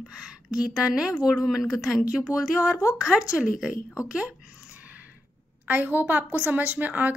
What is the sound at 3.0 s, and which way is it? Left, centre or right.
Speech, centre.